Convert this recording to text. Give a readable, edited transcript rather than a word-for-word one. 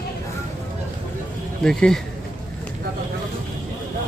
দেখি।